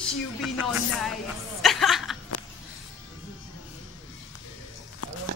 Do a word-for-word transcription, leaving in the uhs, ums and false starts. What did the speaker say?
You being all nice.